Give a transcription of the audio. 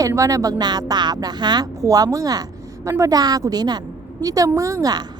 เห็นบ่น่ะบักหน้าตาบน่ะฮะ ผัวมึงอะ มันบ่ด่ากูเด้นั่น มีแต่มึงอะ